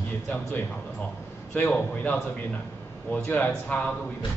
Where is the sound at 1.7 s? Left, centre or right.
Centre.